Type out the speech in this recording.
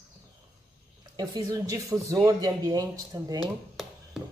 Eu fiz um difusor de ambiente também.